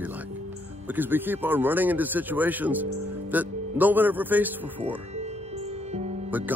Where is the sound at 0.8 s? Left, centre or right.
Centre.